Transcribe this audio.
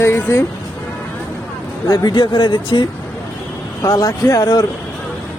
গেছি যে ভিডিও করে দিচ্ছি ফালাকি আর ওর।